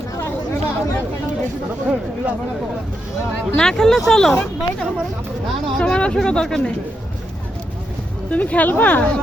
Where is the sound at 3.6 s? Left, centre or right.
Centre.